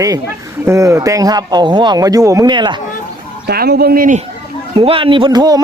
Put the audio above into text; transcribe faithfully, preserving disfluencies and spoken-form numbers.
เออแต่งหับเอาห้องมาอยู่มึงแน่ล่ะ ตามมาเบิ่งนี่นี่หมู่บ้านนี่เพิ่นโทร